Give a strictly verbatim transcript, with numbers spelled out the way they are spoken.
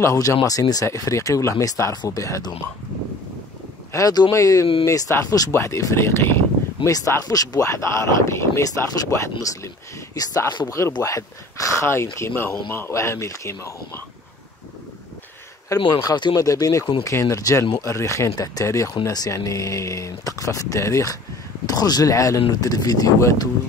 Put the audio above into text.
والله جا ماسينيسا افريقي والله ما يستعرفوا به هادوما. هادو ما ما يستعرفوش بواحد افريقي، ما يستعرفوش بواحد عربي، ما يستعرفوش بواحد مسلم، يستعرفوا غير بواحد خاين كيما هما وعامل كيما هما. المهم خاوتي، ماذا بينا يكونوا كاين رجال مؤرخين تاع التاريخ وناس يعني مثقفة في التاريخ تخرج للعالم ودير فيديوهات.